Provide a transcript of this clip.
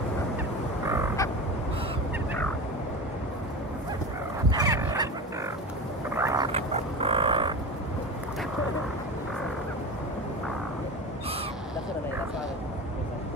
That's what I mean. That's why I was.